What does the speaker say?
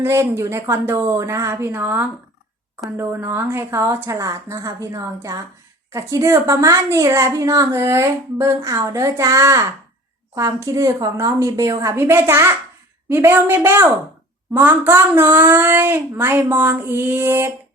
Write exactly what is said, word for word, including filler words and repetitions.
เล่นอยู่ในคอนโดนะคะ พี่น้อง คอนโดน้องให้เขาฉลาดนะคะ พี่น้องจ้ากะขี้ดื้อประมาณนี้แหละพี่น้องเอ้ยเบิ่งเอาเด้อจ้า ความขี้ดื้อของน้องมีเบลค่ะมีเบลจ้ามีเบลมีเบล มองกล้องหน่อย ไม่มองอีก